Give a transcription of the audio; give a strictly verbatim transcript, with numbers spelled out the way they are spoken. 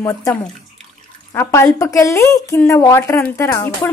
మొత్తము. ఆ పల్పుకెళ్ళి కింద వాటర్ అంతా రావాలి. ఇప్పుడు.